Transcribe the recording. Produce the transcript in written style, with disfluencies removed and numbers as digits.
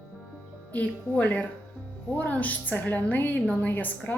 І колір оранж цегляний, але не яскравий.